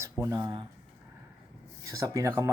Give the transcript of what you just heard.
Po na isa sa pinaka.